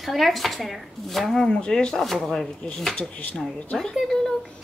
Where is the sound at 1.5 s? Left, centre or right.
Centre.